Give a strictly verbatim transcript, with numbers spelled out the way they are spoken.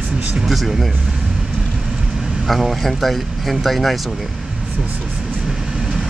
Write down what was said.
にしてます。ですよね。あの変態変態内装で。そうそうそうそう。